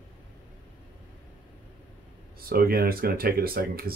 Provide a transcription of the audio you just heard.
So again, it's going to take it a second because